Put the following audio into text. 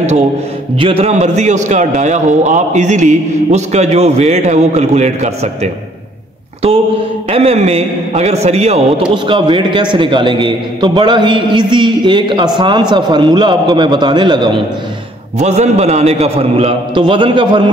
हो, जितना मर्जी उसका डाया हो, आप इजीली उसका जो वेट है वो कैलकुलेट कर सकते हैं। तो mm में अगर सरिया हो तो उसका वेट कैसे निकालेंगे, तो बड़ा ही इजी एक आसान सा फार्मूला आपको मैं बताने लगा हूँ, वज़न बनाने का फार्मूला। तो वज़न का फार्मूला।